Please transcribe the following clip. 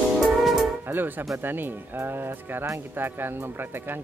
Halo sahabat tani, sekarang kita akan mempraktekkan.